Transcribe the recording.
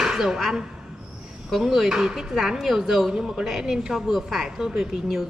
Dầu ăn. Có người thì thích rán nhiều dầu nhưng mà có lẽ nên cho vừa phải thôi, bởi vì nhiều.